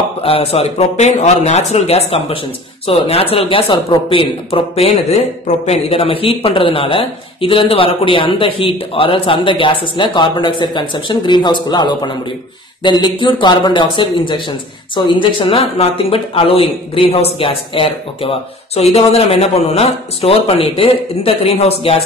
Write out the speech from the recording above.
Sorry, propane or natural gas combustions. So natural gas or propane, இது propane. இதை நம்ம heat பண்றதுனால இதுல இருந்து வரக்கூடிய அந்த heat or else அந்த கேசஸ்ல carbon dioxide consumption green ஹவுஸ்க்குள்ள allow பண்ண முடியும். Then liquid carbon dioxide injections. So இன்ஜெக்ஷன்னா nothing but allowing green house gas air, ஓகேவா? ஸோ இதை வந்து நம்ம என்ன பண்ணுவோம்னா ஸ்டோர் பண்ணிட்டு இந்த green house case.